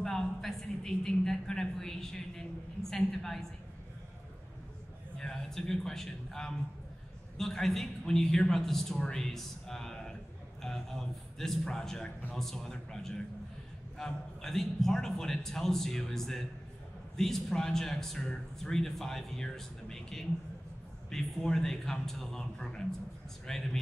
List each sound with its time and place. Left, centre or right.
0.0 s a sound: centre
2.9 s a man's voice: centre
5.2 s a man's voice: centre